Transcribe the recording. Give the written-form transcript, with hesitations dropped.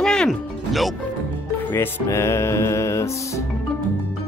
Man. Nope. Christmas.